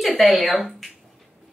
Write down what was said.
Και τέλεια.